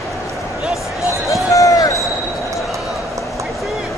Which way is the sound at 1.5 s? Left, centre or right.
Left.